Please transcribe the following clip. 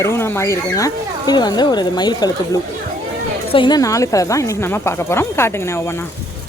ரூனா மாதிரி இருக்குங்க. இது வந்து ஒரு மயில் கழுத்து ப்ளூ. ஸோ இந்த நாலு கலர் தான் இன்றைக்கி நம்ம பார்க்க போகிறோம். காட்டுங்கண்ணே ஒவ்வொன்றா.